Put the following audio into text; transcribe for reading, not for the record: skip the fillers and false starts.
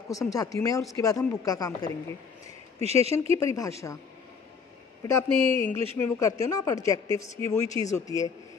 आपको समझाती हूँ मैं और उसके बाद हम बुक का काम करेंगे। विशेषण की परिभाषा, बेटा आपने इंग्लिश में वो करते हो ना आप एडजेक्टिव्स, ये वही चीज़ होती है।